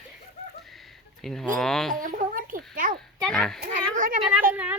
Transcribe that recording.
พี่น้อง ไข่น้ำพุก็ถิดแล้ว จะรับน้ำจะรับน้ำ